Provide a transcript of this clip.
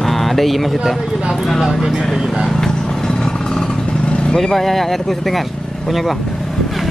Ada iya maksudnya. Kau coba ya, teguh settingan. Kau nyoba.